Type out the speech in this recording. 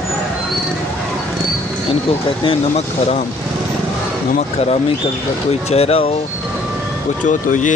इनको कहते हैं नमक हराम। नमक हरामी का कोई चेहरा हो कुछ हो तो ये।